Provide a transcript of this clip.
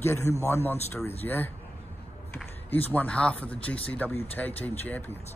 Forget who my monster is, yeah? He's one half of the GCW Tag Team Champions.